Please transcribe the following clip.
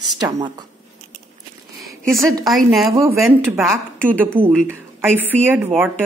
stomach. He said, I never went back to the pool. I feared water.